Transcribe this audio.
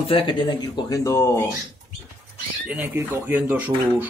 Entonces que tienen que ir cogiendo su